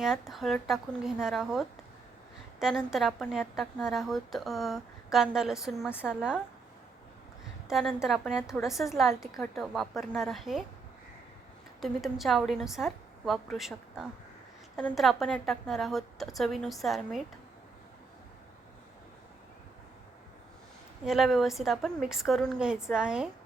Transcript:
यात हळद टाकून घेणार आहोत. त्यानंतर आपण यात टाकणार आहोत कांदा लसूण मसाला. त्यानंतर आपण यात थोडंसंच लाल तिखट वापरणार आहे, तुम्ही तुमच्या आवडीनुसार वापरू शकता. त्यानंतर आपण यात टाकणार आहोत चवीनुसार मीठ. याला व्यवस्थित आपण मिक्स करून घ्यायचं आहे.